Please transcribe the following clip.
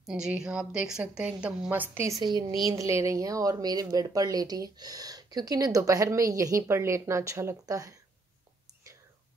जी हाँ, आप देख सकते हैं एकदम मस्ती से ये नींद ले रही हैं और मेरे बेड पर लेटी हैं, क्योंकि इन्हें दोपहर में यहीं पर लेटना अच्छा लगता है।